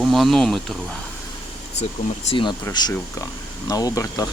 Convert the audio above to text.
По манометру. Це комерційна прошивка. На обертах.